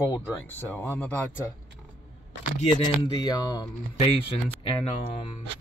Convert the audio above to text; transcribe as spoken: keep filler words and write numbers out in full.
Cold drink. So I'm about to get in the um stations and um.